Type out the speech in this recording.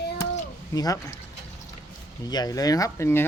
นี่ครับ ใหญ่ๆเลยนะครับ เป็นไง